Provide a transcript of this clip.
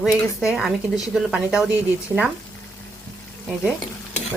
হয়ে গেছে। আমি কিন্তু শীতল পানিটাও দিয়ে দিয়েছিলাম। এই যে।